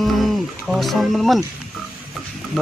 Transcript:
Kosong teman-teman.